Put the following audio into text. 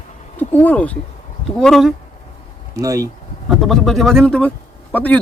તું કુંવરો છે, તું કુંવરો છે? નહીં. હા, તો બસ બસ, જવા દે ને તો બસ પતી ગયું.